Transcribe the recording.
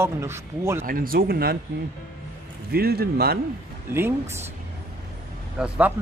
Spur, einen sogenannten wilden Mann. Links das Wappen.